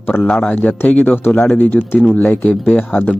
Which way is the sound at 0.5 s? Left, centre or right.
Left.